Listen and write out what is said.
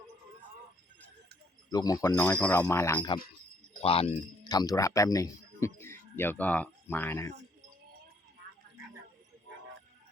ลูกมงคลน้อยของเรามาหลังครับ ควานทำธุระแป๊บหนึ่ง เดี๋ยวก็มานะ